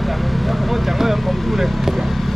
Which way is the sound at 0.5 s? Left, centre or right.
Centre.